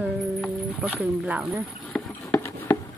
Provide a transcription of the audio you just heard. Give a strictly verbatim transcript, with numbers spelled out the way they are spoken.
Có cường lão nữa.